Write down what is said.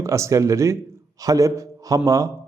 Askerleri Halep, Hama,